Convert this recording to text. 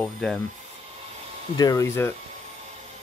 Them there is a